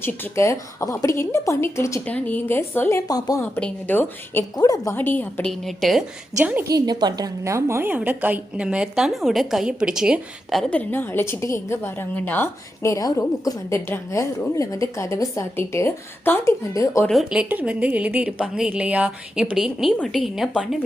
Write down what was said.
இருக்க, அவள் அப்படி என்ன பண்ணி கிழிச்சிட்டா நீங்க சொல்ல பார்ப்போம் அப்படின்னதோ என் கூட வாடி அப்படின்னுட்டு ஜானகி என்ன பண்ணுறாங்கன்னா மாயாவோட கை நம்ம தனாவோட கையை பிடிச்சி தரதரன்னு அழைச்சிட்டு எங்கே வராங்கன்னா நேராக ரூமுக்கு வந்துடுறாங்க. ரூமில் வந்து கதவை சாத்திட்டு கார்த்தி வந்து ஒரு லெட்டர் வந்து எழுதியிருப்பாங்க இல்லையா, இப்படி நீ மட்டும் என்ன பண்ண.